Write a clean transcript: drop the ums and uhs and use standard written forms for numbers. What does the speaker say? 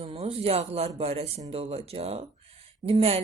Yağlar barəsində olacaq. Deməli,